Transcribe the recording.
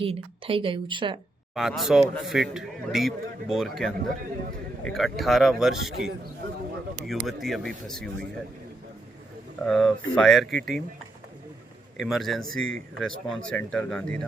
થઈ ગયું છે. 500 feet deep bore के अंदर एक 18 वर्ष की युवती अभी फंसी हुई है। फायर की team, emergency response centre Gandhidham.